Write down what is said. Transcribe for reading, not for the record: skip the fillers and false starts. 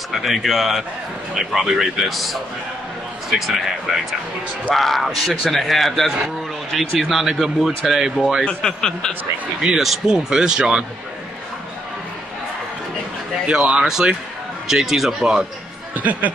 I think I probably rate this 6.5 out of 10. Wow, 6.5. That's brutal. JT's not in a good mood today, boys. You need a spoon for this, John. Yo, honestly, JT's a bug.